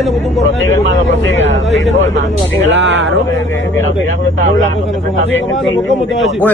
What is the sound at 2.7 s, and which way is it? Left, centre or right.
Speech, right.